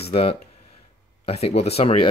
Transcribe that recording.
That I think, well, the summary